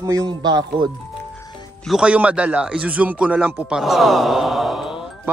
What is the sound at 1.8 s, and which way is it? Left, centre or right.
A man's voice, centre.